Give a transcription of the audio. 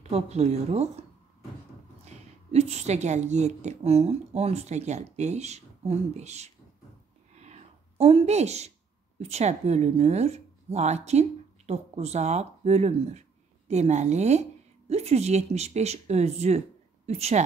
Toplayırıq. 3 üstə gəl 7, 10, 10 üstə gəl 5, 15. 15 3-ə bölünür, lakin 9-a bölünmür. Deməli, 375 özü 3-ə.